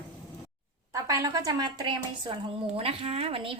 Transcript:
ต่อไปเราก็จะมาเตรียมในส่วนของหมูนะคะ วันนี้